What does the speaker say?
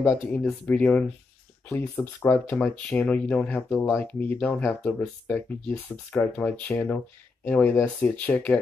About to end this video, and please subscribe to my channel. You don't have to like me, you don't have to respect me, just subscribe to my channel. Anyway, that's it. Check out.